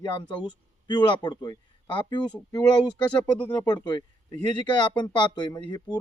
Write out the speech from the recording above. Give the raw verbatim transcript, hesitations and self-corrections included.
की आमचा ऊस पिवळा पडतोय. हा पिऊस पिवळा ऊस कशा पद्धतीने पडतोय, हे जे काय आपण पाहतोय म्हणजे हे पूर्ण.